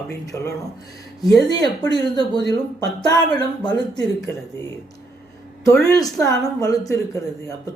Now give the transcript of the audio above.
அப்படின்னு சொல்லணும். எது எப்படி இருந்த போதிலும் 10ஆம் இடம் வலுத்திருக்கிறது, தொழில் ஸ்தானம் வலுத்திருக்கிறது. அப்போ